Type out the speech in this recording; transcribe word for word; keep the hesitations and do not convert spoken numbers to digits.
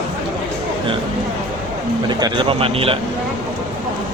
นะ บรรยากาศจะประมาณนี้แหละ